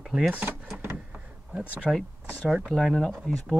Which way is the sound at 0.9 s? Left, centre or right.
Right.